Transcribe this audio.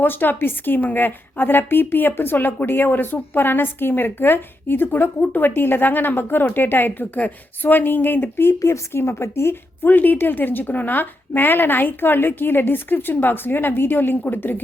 Post office ஸ்கீமுங்க. அதில் பிபிஎஃப்னு சொல்லக்கூடிய ஒரு சூப்பரான ஸ்கீம் இருக்குது. இது கூட கூட்டு வட்டியில் தாங்க நமக்கு ரொட்டேட் ஆகிட்டுருக்கு. ஸோ நீங்கள் இந்த பிபிஎஃப் ஸ்கீமை பற்றி ஃபுல் டீட்டெயில் தெரிஞ்சுக்கணுன்னா மேலே நான் ஐகார்ட்லையும் கீழே டிஸ்கிரிப்ஷன் பாக்ஸ்லையும் நான் வீடியோ லிங்க் கொடுத்துருக்கேன்.